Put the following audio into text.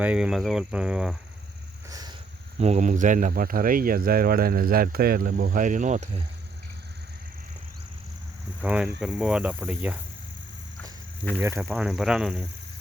હાઈવેમાં જવલ પણ એવા અમુક અમુક જાહેરના પાઠા રહી ગયા. જાહેરવાળાને જાહેર થઈ એટલે બહુ સારી ન થાય. ઘઉં પર બહુ આડા પડી ગયા, હેઠા પાણી ભરાણું નહીં.